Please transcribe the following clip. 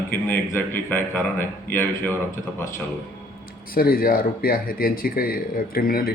आणखीन एक्झॅक्टली काय कारण आहे या विषयावर आमचा तपास चालू आहे. सर, हे जे आरोपी आहेत यांची काही क्रिमिनल